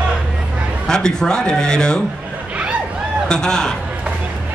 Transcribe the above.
Happy Friday, Ado.